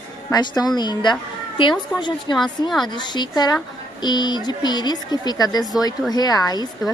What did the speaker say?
Mas tão linda. Tem uns conjuntinhos assim, ó, de xícara e de pires, que fica R$ 18. Eu